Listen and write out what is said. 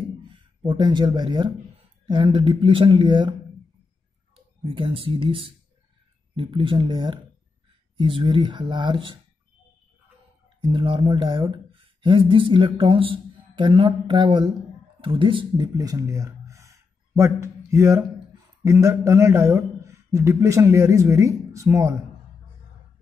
Potential barrier, and the depletion layer, we can see this depletion layer is very large in the normal diode. Hence these electrons cannot travel through this depletion layer. But here in the tunnel diode, the depletion layer is very small.